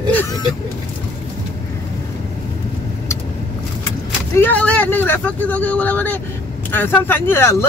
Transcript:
Do y'all ever have nigga that fuck you so good, whatever that? And sometimes you gotta look.